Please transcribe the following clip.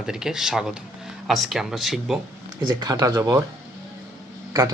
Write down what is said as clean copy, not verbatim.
আপনাদেরকে স্বাগতম। আজকে আমরা শিখব এই যে খাটা জবর, কাটা।